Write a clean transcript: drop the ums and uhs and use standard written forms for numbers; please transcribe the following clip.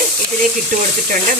ഇതിലേക്ക് ഇട്ട് കൊടുത്തിട്ടുണ്ട്.